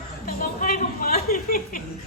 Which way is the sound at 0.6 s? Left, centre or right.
Left.